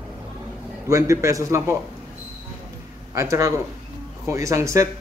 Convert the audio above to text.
20 pesos lang po. At saka kung isang set,